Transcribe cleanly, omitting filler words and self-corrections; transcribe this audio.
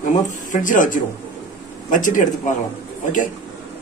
நம்ம ஃப்ரிட்ஜில் வச்சிருவோம். வச்சுட்டு எடுத்து பார்க்கலாம். ஓகே.